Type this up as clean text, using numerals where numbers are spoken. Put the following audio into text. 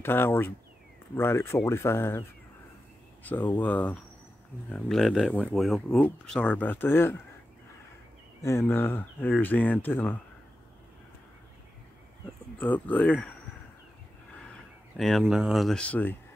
Tower's right at 45. So I'm glad that went well. Oops, sorry about that. And there's the antenna up there. And let's see.